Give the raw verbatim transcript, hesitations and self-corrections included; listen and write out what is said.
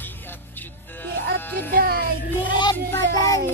Kiat juday. Kiat.